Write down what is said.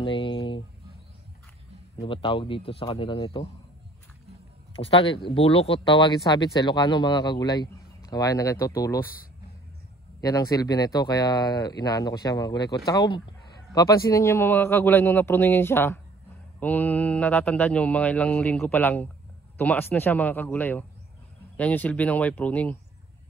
Ay, ano ba tawag dito sa kanila nito? Basta bulo ko tawagin sabit sa Ilocano mga kagulay. Kawayan na ganito, tulos. Yan ang silbi nito, kaya inaano ko siya mga kagulay ko. Tsaka kung papansinin niyo mga kagulay nung napruningin siya, kung natatandaan nyo mga ilang linggo pa lang, tumaas na siya mga kagulay oh. Yan yung silbi ng Y pruning.